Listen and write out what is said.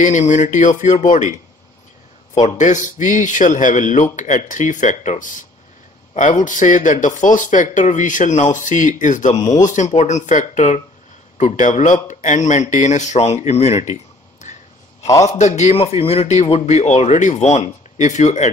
Immunity of your body. For this, we shall have a look at three factors. I would say that the first factor we shall now see is the most important factor to develop and maintain a strong immunity. Half the game of immunity would be already won if you